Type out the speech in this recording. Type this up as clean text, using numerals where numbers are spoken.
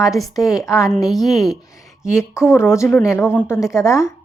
మారిస్తే ఆ నెయ్యి ఎక్కువ రోజులు నిల్వ ఉంటుంది కదా.